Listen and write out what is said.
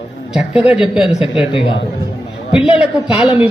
చక్కగా చెప్పారు సెక్రటరీ గారు. పిల్లలకు కాలం.